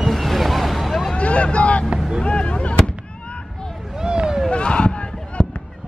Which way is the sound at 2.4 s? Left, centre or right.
Left.